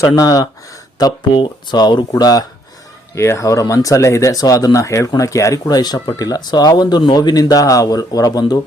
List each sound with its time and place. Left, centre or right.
0.2 s speech: left
1.3 s speech: left
3.2 s speech: left
5.7 s speech: left